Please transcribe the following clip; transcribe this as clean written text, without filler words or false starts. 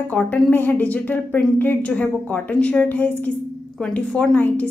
Cotton में है, digital printed जो है वो कॉटन शर्ट है। इसकी 2490।